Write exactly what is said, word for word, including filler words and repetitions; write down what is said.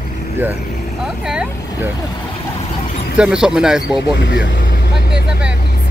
Yeah. Okay. Yeah. Tell me something nice about Botany Bay. Botany Bay is a very peaceful.